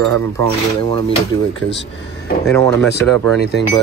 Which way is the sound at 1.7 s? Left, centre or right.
Left.